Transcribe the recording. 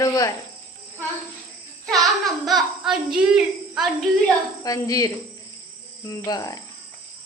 बरोबर. 6 नंबर अंजीर, अंजीर. अंजीर, बर.